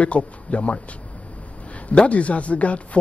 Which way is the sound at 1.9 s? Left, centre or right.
Left.